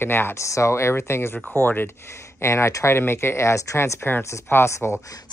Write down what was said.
At. So everything is recorded, and I try to make it as transparent as possible.